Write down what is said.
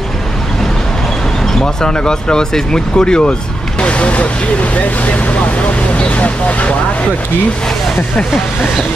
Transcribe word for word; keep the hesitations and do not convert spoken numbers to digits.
Vou mostrar um negócio pra vocês muito curioso. Quatro aqui.